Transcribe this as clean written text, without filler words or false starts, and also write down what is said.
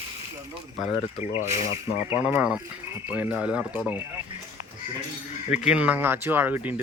പലതരത്തിലുള്ള വാഴ 40 വേണം. അപ്പോൾ ഇങ്ങനെ രാവിലെ നടത്തു തുടങ്ങും. ഒരു കിണ്ണങ്ങാച്ചി വാഴ കിട്ടിയിട്ടുണ്ട്.